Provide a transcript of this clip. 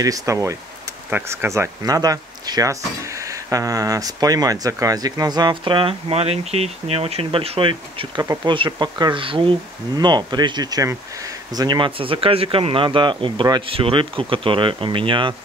Нерестовой, так сказать. Надо сейчас споймать заказик на завтра. Маленький, не очень большой. Чутка попозже покажу. Но прежде чем заниматься заказиком, надо убрать всю рыбку, которая у меня.